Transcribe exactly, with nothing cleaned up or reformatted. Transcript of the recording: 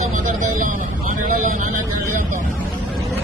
ಮಾತಾಡ್ತಾ ಇಲ್ಲ ಅವನು. ನಾನು ಹೇಳಲ್ಲ, ನಾನೇ ಹೇಳಿ ಅಂತ.